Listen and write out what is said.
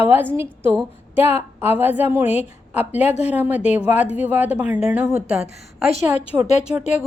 आवाज निघतो त्या आवाजामुळे आपल्या घरामध्ये वादविवाद, भांडणं होतात. अशा छोट्या छोट्या.